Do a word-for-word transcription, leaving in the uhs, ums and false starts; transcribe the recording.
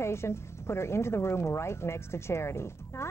Patient, put her into the room right next to Charity.